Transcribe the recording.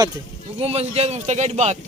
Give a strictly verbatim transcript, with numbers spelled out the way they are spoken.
Hukuman senjata mustagadi batu.